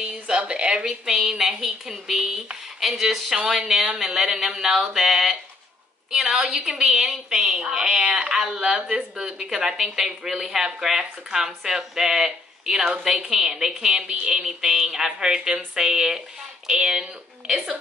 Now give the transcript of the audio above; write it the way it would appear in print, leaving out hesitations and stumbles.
Of everything that he can be, and just showing them and letting them know that, you know, you can be anything. And I love this book because I think they really have grasped the concept that, you know, they can be anything. I've heard them say it, and it's a